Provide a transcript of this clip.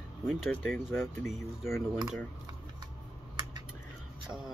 Winter things have to be used during the winter.